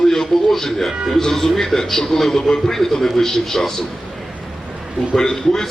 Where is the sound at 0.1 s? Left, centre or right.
Centre.